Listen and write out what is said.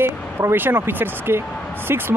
Probation officers के 6।